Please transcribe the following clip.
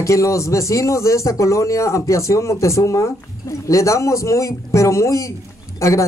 A quien los vecinos de esta colonia Ampliación Moctezuma le damos muy, pero muy